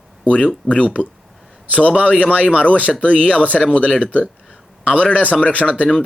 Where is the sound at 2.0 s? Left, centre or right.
Left.